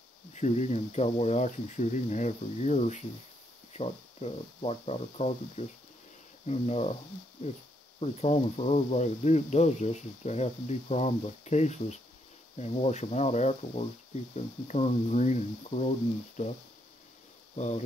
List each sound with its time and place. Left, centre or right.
0.3 s speech: left
8.0 s speech: left
17.6 s speech: left